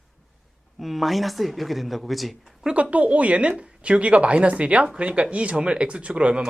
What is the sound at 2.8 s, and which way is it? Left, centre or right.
Speech, right.